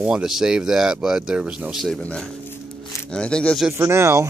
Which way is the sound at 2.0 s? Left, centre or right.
Centre.